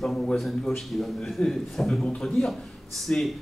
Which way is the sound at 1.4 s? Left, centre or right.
Left.